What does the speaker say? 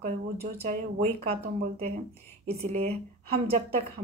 वो जो चाहिए वही खाता हूँ बोलते हैं। इसलिए हम जब तक।